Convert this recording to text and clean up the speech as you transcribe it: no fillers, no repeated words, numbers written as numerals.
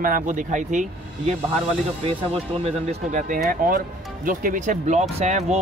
मैंने आपको दिखाई थी, ये बाहर वाली जो फेस है वो स्टोन मेसनरी इसको कहते हैं, और जो उसके पीछे ब्लॉक्स हैं वो।